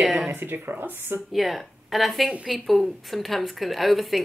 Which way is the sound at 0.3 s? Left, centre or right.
Right.